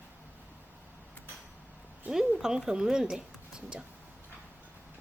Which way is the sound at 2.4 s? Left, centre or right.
Centre.